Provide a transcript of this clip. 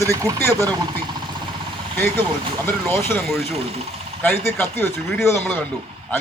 കുട്ടിയെ തന്നെ കുത്തി കേക്ക് മുറിച്ചു. എന്നിട്ട് ലോഷൻ അങ്ങ് ഒഴിച്ചു കൊടുത്തു. കഴുത്തി കത്തി വെച്ചു. വീഡിയോ നമ്മൾ കണ്ടു.